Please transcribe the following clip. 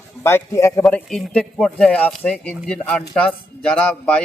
বাইকটি একেবারে ইনটেক পর্যায়ে আছে, ইঞ্জিন আনটাচ। যারা বাইক।